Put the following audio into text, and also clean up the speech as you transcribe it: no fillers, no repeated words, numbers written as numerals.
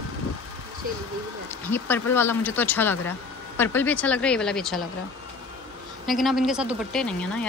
ये पर्पल वाला मुझे तो अच्छा लग रहा है, पर्पल भी अच्छा लग रहा है, ये वाला भी अच्छा लग रहा है, लेकिन अब इनके साथ दुपट्टे नहीं है ना यार।